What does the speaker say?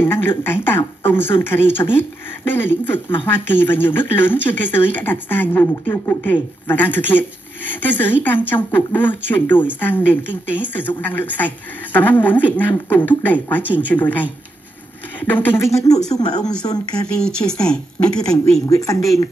Năng lượng tái tạo, ông John Kerry cho biết đây là lĩnh vực mà Hoa Kỳ và nhiều nước lớn trên thế giới đã đặt ra nhiều mục tiêu cụ thể và đang thực hiện. Thế giới đang trong cuộc đua chuyển đổi sang nền kinh tế sử dụng năng lượng sạch và mong muốn Việt Nam cùng thúc đẩy quá trình chuyển đổi này. Đồng tình với những nội dung mà ông John Kerry chia sẻ, Bí thư Thành ủy Nguyễn Văn Nên.